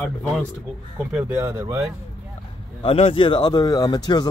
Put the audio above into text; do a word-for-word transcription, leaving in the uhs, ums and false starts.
Advanced to go- compare the other, right? I know, yeah, the other uh, materials.